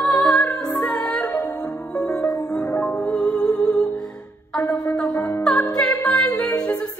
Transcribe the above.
Ser kuru kuru. Anahota hota ke baile Jesus.